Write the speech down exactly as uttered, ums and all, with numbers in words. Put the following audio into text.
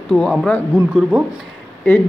তো আমরা গুণ করব এইট।